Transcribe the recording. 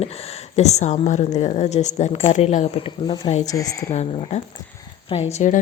Just sambar ఉంది కదా, just దాన్ని కర్రీ లాగా పెట్టకుండా ఫ్రై చేస్తున్నాను అనమాట. ఫ్రై చేయడానికి.